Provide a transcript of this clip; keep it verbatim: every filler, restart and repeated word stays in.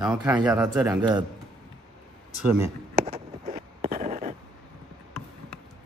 然后看一下它这两个侧面。